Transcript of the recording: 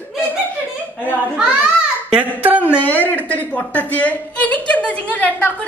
എത്ര നേരം എടുത്തൊരു പൊട്ടത്തിയെ. എനിക്കെന്താ നിങ്ങൾ രണ്ടാൾക്കും.